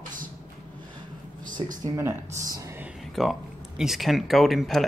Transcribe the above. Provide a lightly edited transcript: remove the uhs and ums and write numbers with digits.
For 60 minutes. We've got East Kent Golding pellet.